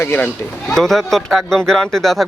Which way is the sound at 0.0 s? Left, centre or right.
Left.